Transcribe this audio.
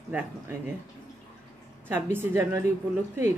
দেখো এই যে 26শে জানুয়ারি উপলক্ষে।